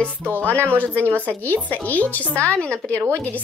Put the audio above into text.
Стол. Она может за него садиться и часами на природе.